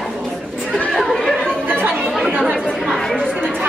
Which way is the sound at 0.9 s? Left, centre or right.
Centre.